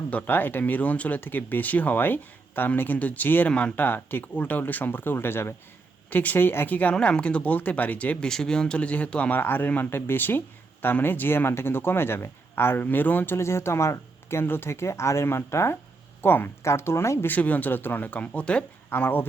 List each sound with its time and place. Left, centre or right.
0.1 s speech: left
3.5 s speech: centre
3.8 s speech: left
9.4 s speech: left
17.2 s speech: left
18.9 s speech: left